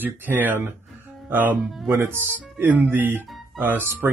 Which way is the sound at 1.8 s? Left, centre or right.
Right.